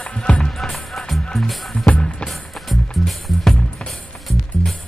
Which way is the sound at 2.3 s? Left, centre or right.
Centre.